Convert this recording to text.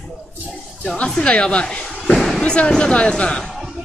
じゃあ、汗がやばい。ふさんありがとう、あやさん。